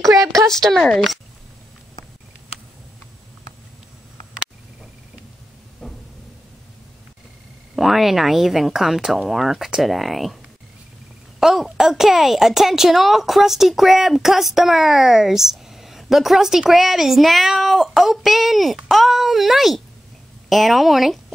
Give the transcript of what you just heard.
Krab customers. Why didn't I even come to work today? Oh, okay. Attention all Krusty Krab customers. The Krusty Krab is now open all night and all morning.